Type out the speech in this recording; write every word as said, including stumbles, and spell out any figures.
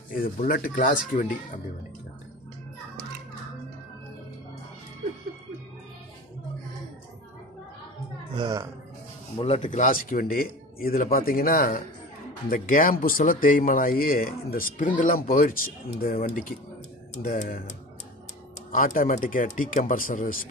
இது bullet classic வண்டி. அப்படி வண்டி புல்லட்டு கிளாசிக் வண்டி. இதில் பார்த்தீங்கன்னா இந்த கேம் புஷ்ஷெல்லாம் தேய்மானாகி இந்த ஸ்ப்ரிங்கெல்லாம் போயிடுச்சு இந்த வண்டிக்கு. இந்த ஆட்டோமேட்டிக்காக டீ கம்ப்ரஸர்.